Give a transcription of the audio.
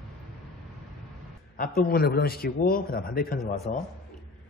앞부분을 고정시키고 그 다음 반대편으로 와서.